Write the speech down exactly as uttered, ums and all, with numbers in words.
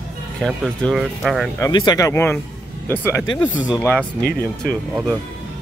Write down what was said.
Campers do it. All right, at least I got one. This I think this is the last medium too. All the.